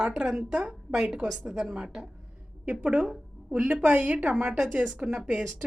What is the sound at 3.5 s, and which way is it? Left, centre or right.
Speech, centre.